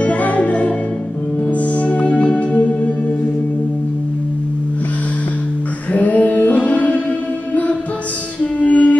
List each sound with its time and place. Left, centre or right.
0.0 s music: left
5.9 s music: left
8.5 s music: left